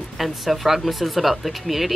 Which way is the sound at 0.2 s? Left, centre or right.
Centre.